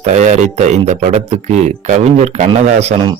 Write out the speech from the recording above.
தயாரித்த இந்த படத்துக்கு கவிஞர் கண்ணதாசனும்